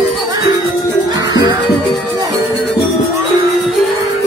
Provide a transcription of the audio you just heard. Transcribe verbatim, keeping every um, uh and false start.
(no speech)